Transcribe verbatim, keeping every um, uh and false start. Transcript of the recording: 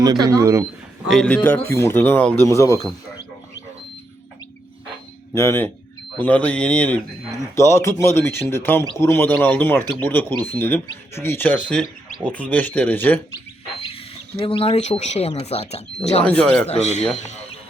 Ne bilmiyorum. elli dört yumurtadan aldığımıza bakın. Yani bunlar da yeni yeni, daha tutmadım içinde, tam kurumadan aldım, artık burada kurusun dedim. Çünkü içerisi otuz beş derece. Ve bunlar da çok şey ama zaten. Anca Cansızlar. ayaklanır ya.